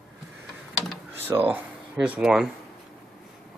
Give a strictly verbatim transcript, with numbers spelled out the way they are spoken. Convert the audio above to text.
So here's one.